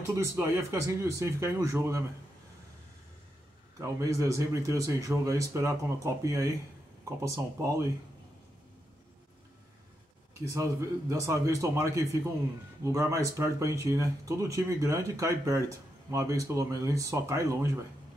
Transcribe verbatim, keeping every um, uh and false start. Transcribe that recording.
Tudo isso daí é ficar sem, sem ficar aí no jogo, né, velho? Ficar o mês de dezembro inteiro sem jogo aí, esperar com uma copinha aí, Copa São Paulo e que dessa vez tomara que fique um lugar mais perto pra gente ir, né? Todo time grande cai perto, uma vez pelo menos, a gente só cai longe, velho.